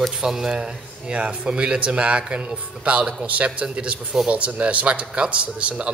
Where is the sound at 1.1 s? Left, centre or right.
Right.